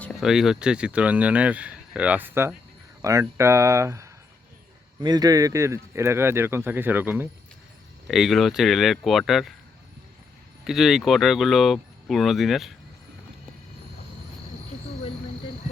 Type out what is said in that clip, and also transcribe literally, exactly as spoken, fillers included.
তো এই হচ্ছে চিত্তরঞ্জনের রাস্তা, অনেকটা মিলিটারি এলাকা যেরকম থাকে সেরকমই। এইগুলো হচ্ছে রেলের কোয়ার্টার, কিছু এই কোয়ার্টারগুলো পুরোনো দিনের।